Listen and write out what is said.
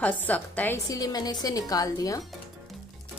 फंस सकता है, इसीलिए मैंने इसे निकाल दिया।